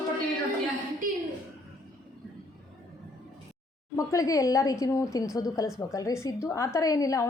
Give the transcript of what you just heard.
ಮಕ್ಕಳಿಗೆ ಎಲ್ಲ ರೀತಿಯೂ ತಿನ್ನಿಸೋದು ಕಲಿಸ್ಬೇಕಲ್ರಿ. ಸಿದ್ದು ಆ ಥರ ಏನಿಲ್ಲ.